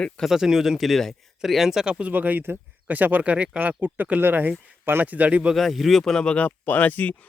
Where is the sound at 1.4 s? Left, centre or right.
Centre.